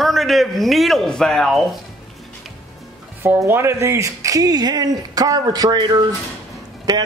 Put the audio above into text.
Alternative needle valve for one of these Keihin carburetors that